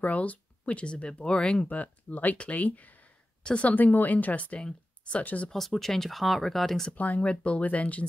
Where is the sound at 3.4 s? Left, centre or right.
Left.